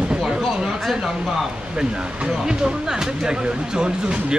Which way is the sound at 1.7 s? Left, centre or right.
Centre.